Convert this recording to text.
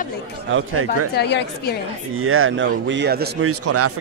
Okay, great. About your experience. Yeah, no, this movie's called Africa.